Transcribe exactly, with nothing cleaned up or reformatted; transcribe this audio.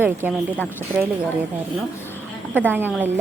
കഴിക്കാൻ വേണ്ടി നക്ഷത്രയിൽ കയറിയതായിരുന്നു. അപ്പോൾ ഇതാ ഞങ്ങളെല്ലാ.